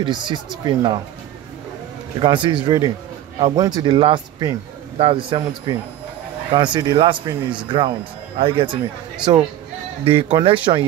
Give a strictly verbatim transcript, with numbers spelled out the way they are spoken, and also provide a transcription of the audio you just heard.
To the sixth pin now. You can see it's reading. I'm going to the last pin. That's the seventh pin. You can see the last pin is ground. Are you getting me? So the connection.